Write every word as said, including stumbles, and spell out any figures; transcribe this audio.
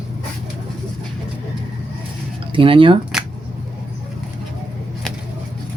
Tingnan nyo.